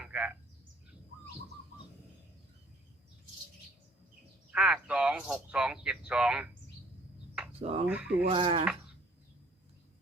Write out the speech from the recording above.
ก็52 62 72 สองตัว